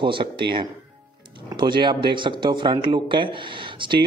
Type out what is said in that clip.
हो सकती हैं। तो ये आप देख सकते हो फ्रंट लुक है। स्टील।